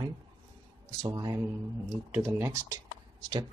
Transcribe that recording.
So I am to the next step.